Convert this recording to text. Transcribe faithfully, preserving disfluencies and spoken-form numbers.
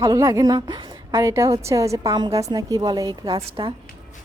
ভালো লাগে না। আর এটা হচ্ছে ওই যে পাম গাছ না কি বলে এই গাছটা।